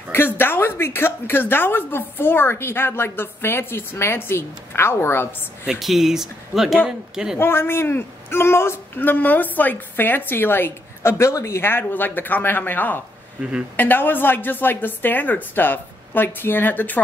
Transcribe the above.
Cause that was before he had like the fancy smancy power-ups. The keys. Look, get in, get in. Well, I mean, the most like fancy like ability he had was like the Kamehameha. Mm-hmm. And that was like just like the standard stuff. Like Tien had the